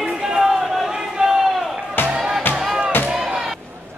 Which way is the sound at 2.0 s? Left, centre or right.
Centre.